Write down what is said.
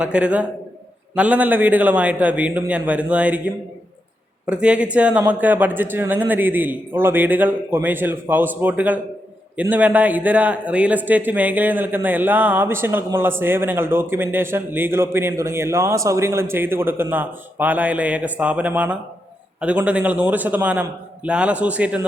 മറക്കരുത്. നല്ല നല്ല വീടുകളുമായിട്ട് വീണ്ടും ഞാൻ വരുന്നതായിരിക്കും. പ്രത്യേകിച്ച് നമുക്ക് ബഡ്ജറ്റിന് ഇണങ്ങുന്ന രീതിയിൽ ഉള്ള വീടുകൾ, കൊമേഴ്ഷ്യൽ ഹൗസ് ബോട്ടുകൾ എന്ന് വേണ്ട ഇതര റിയൽ എസ്റ്റേറ്റ് മേഖലയിൽ നിൽക്കുന്ന എല്ലാ ആവശ്യങ്ങൾക്കുമുള്ള സേവനങ്ങൾ, documentation, legal opinion തുടങ്ങിയ എല്ലാ സൗകര്യങ്ങളും ചെയ്തു കൊടുക്കുന്ന പാലായിലെ ഏക സ്ഥാപനമാണ്. അതുകൊണ്ട് നിങ്ങൾ 100% ലാൽ അസോസിയേറ്റ് എന്ന്.